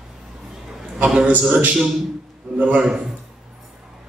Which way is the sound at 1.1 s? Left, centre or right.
Right.